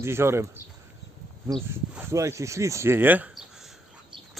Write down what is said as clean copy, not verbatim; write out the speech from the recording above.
Jeziorem. No słuchajcie, ślicznie, nie?